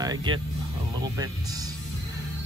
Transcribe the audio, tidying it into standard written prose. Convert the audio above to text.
I get a little bit.